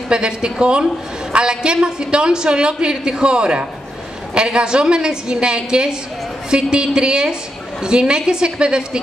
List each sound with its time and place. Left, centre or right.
0.1 s a woman's voice: centre